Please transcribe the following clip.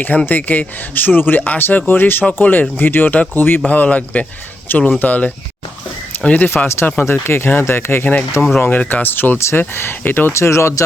এখান থেকে শুরু করি। আশা করি সকলের ভিডিওটা খুবই ভালো লাগবে। চলুন তাহলে আমি যদি ফার্স্টটা আপনাদেরকে এখানে দেখাই, এখানে একদম রঙের কাজ চলছে। এটা হচ্ছে রথ।